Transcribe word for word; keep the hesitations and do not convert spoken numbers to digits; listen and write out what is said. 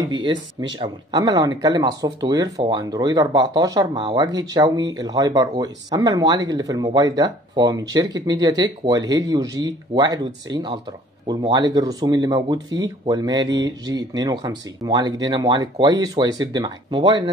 IPS مش AMOLED. اما لو هنتكلم على ال software فهو اندرويد أربعتاشر مع واجهه شاومي ال HyperOS. اما المعالج اللي في الموبايل ده فهو من شركة ميديا تك، هو ال Helio G واحد وتسعين Ultra، والمعالج الرسومي اللي موجود فيه هو ال Mali G اتنين وخمسين. المعالج ده هنا معالج كويس وهيسد معاك. موبايل.